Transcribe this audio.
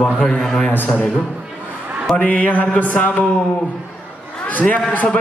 भर्खर यहाँ नयाँ सरेको। अनि यहाँहरूको सामु यहाँ सबै।